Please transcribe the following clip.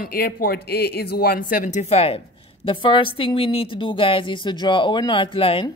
Airport A is 175. The first thing we need to do, guys, is to draw our north line.